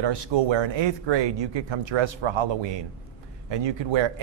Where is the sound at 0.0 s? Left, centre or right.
Right.